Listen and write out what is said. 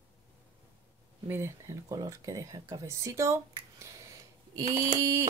Miren el color que deja, cafecito. Y